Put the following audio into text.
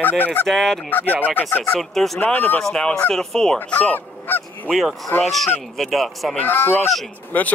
And then his dad, and yeah, like I said, so there's 9 of us now instead of 4. So we are crushing the ducks. I mean, crushing. Mitch.